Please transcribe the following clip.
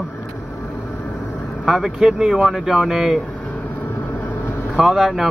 Have a kidney you want to donate, call that number.